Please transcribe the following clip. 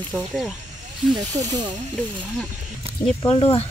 Số thế à? Không để tôi đùa. Đùa hả? Như bố lùa.